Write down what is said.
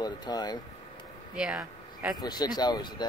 At a time. Yeah. For 6 hours a day.